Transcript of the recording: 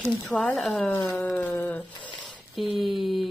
Une toile et